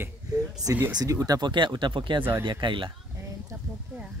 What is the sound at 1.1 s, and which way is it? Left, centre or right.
Speech, right.